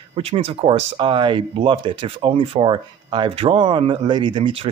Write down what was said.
Which means, of course, I loved it, if only for I've drawn Lady Dimitrescu.